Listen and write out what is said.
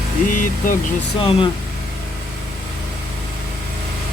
І так же саме.